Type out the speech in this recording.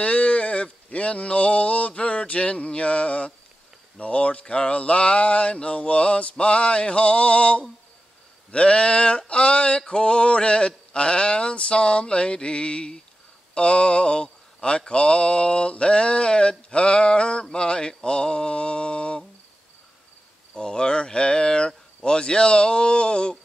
Lived in old Virginia, North Carolina was my home. There I courted a handsome lady. Oh, I called her my own. Oh, her hair was yellow.